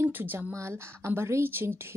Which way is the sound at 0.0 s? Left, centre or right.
Right.